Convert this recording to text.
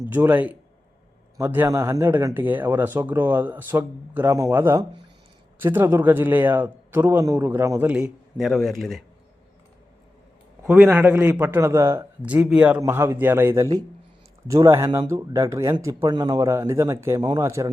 July ಮಧ್ಯಾಹ್ನ 12 ಗಂಟೆಗೆ ಅವರ ಸ್ವಗ್ರಾಮವಾದ ಚಿತ್ರದುರ್ಗ ಜಿಲ್ಲೆಯ ತುರುವನೂರು ಗ್ರಾಮದಲ್ಲಿ ನೆರವೇರಲಿದೆ. ಹೂವಿನಹಡಗಲಿ ಪಟ್ಟಣದ GBR ಮಹಾವಿದ್ಯಾಲಯದಲ್ಲಿ July 11 doctor N Tippannanavar ನಿಧನಕ್ಕೆ ಮೌನಾಚರಣೆ.